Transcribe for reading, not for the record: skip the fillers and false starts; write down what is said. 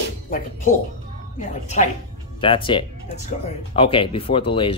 Like a pull. Yeah. Like tight. That's it. That's good. Okay, before the laser.